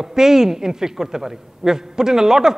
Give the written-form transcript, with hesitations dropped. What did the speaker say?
Pain inflict করতে পারি। We have put in a lot of